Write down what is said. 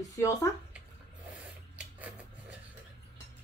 Deliciosa.